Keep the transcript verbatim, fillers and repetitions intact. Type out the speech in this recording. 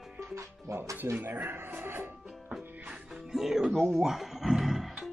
while it's in there. Here we go.